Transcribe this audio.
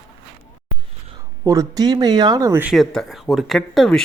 ஒரு தீமையான விஷயத்தை, ஒரு கெட்ட.